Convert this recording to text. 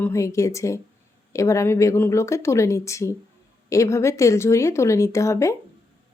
হয়ে গিয়েছে। এবার আমি বেগুনগুলোকে তুলে নিচ্ছি। এইভাবে তেল ঝরিয়ে তুলে নিতে হবে।